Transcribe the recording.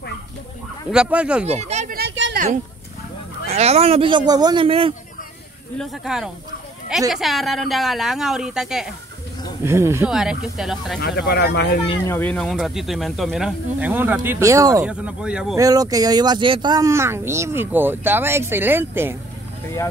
Después algo. ¿Al final qué onda? Allá van los pisos huevones, miren. Y lo sacaron. Es que se agarraron de a galán ahorita que... Suárez, que usted los traicionó. No te paras más, el niño vino en un ratito y mentó, mira. En un ratito, viejo. Eso no podía vos. Pero lo que yo iba a hacer estaba magnífico, estaba excelente.